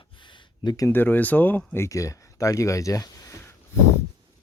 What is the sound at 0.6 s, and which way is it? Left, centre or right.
Speech, left.